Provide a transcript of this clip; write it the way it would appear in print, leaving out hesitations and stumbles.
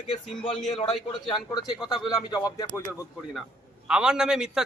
Symbol নিয়ে লড়াই করেছে, হ্যান করেছে, এই কথা বলে আমি জবাব দেওয়ার প্রয়োজন বোধ করি না। আমার নামে মিথ্যা।